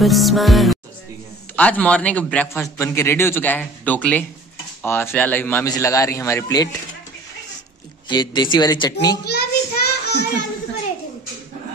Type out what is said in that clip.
तो आज मॉर्निंग का ब्रेकफास्ट बन के रेडी हो चुका है, ढोकले। और फिलहाल अभी मामी जी लगा रही है हमारी प्लेट, ये देसी वाली चटनी। ढोकला भी था और आलू के पराठे भी थे।